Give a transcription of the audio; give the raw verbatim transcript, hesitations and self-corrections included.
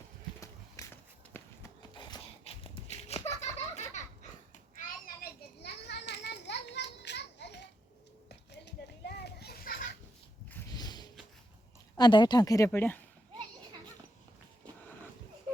આંધા હેઠા ઘરે પડ્યા.